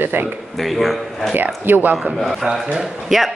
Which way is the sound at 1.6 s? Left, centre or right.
Right.